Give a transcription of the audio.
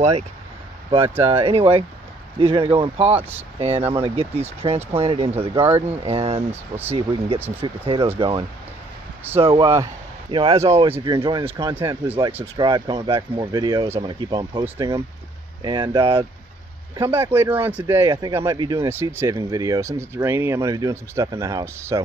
Like. But anyway, these are going to go in pots, and I'm going to get these transplanted into the garden, and we'll see if we can get some sweet potatoes going. So, you know, as always, if you're enjoying this content, please like, subscribe, comment back for more videos. I'm going to keep on posting them. And come back later on today. I think I might be doing a seed saving video. Since it's rainy, I'm going to be doing some stuff in the house. So.